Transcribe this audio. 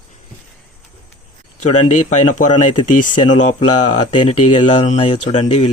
చూడండి, పైన పొరనైతే తీసాను. లోపల ఆ తేనెటీగ ఎలా ఉన్నాయో చూడండి.